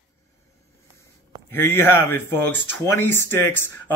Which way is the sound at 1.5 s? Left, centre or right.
Centre.